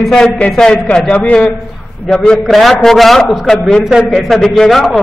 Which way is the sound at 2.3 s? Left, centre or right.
Centre.